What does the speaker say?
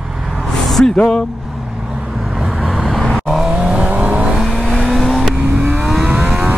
Freedom.